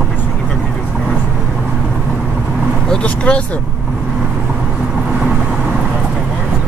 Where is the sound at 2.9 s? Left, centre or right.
Centre.